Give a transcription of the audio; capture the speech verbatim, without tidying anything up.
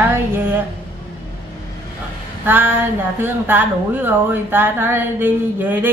Về ta nhà thương ta đuổi rồi, ta nói đi về đi.